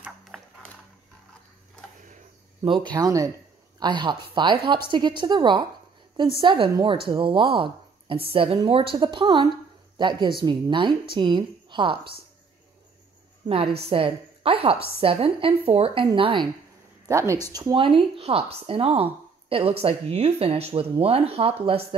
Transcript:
Mo counted. I hopped 5 hops to get to the rock, then 7 more to the log, and 7 more to the pond. That gives me 19 hops. Maddie said, I hopped 7 and 4 and 9. That makes 20 hops in all. It looks like you finished with 1 hop less than